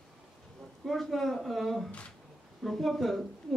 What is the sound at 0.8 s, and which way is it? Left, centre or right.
Speech, centre.